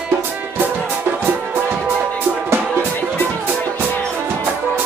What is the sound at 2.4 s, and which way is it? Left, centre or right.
Music, right.